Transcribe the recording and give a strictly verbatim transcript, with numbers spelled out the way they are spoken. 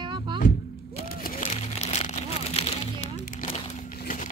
Papá. No, ahí la llevan.